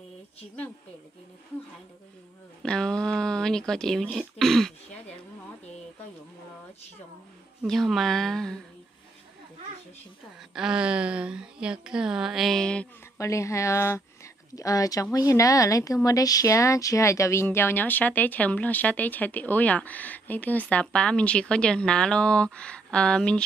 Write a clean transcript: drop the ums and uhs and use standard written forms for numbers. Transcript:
Chỉ mang bể là gì này không hại được cái gì. Như có chị do mà giờ cứ em li hai trong cái gì đó lấy thứ mới đấy xía chỉ hai cho mình giao nhỏ sát tế chấm lo sát tế chạy tiểu à lấy thứ xả ba mình chỉ có giờ nã lo mình.